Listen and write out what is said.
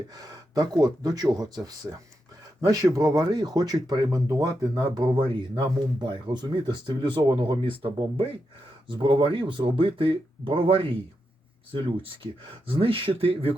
Так от, до чого це все? Наші Бровари хочуть перейменувати на Броварі, на Мумбай. Розумієте, з цивілізованого міста Бомбей, з Броварів зробити Броварі, це людські, знищити.